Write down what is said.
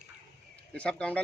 এই সাপ কামড়ালে।